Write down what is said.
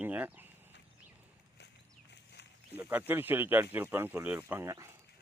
இந்த கத்திரி செடிக்கு அடிச்சிருப்பேன்னு சொல்லியிருப்பாங்க.